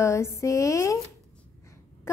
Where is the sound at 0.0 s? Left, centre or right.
Left.